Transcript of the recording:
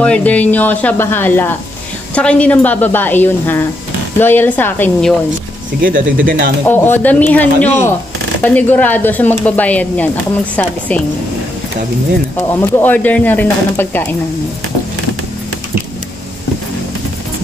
Order nyo, siya bahala. Tsaka hindi nang bababae yun, ha. Loyal sa akin yun. Sige, dadagdagan namin. Oo, damihan nyo. Panigurado siya magbabayad niyan. Ako magsasabi sa inyo. Sabi mo yan, ha? Oo, mag-order na rin ako ng pagkain namin.